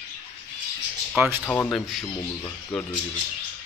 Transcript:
Karşı tavandaymış jumbomuz da gördüğünüz gibi.